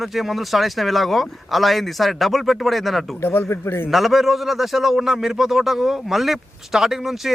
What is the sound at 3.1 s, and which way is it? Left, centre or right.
Speech, left.